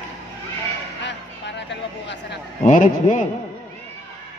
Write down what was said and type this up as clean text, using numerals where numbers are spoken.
Ha? Para dalawa bukas na. Orange ball.